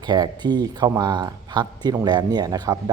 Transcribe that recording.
แขกที่เข้ามาพักที่โรงแรมเนี่ยนะครับ